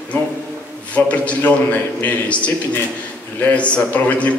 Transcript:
Ну, в определенной мере и степени является проводником.